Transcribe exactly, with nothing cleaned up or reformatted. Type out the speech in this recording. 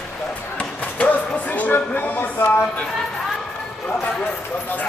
First position, please.